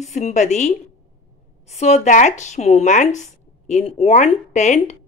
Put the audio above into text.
Sympathy, so that moments in one tent.